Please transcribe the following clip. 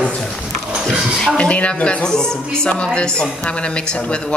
And then I've got some of this, I'm going to mix it with